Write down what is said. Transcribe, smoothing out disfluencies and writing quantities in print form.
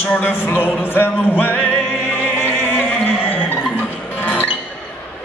Sort of floated them away.